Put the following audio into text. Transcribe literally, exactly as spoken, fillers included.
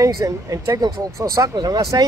And, and take them for, for suckers. I'm not saying.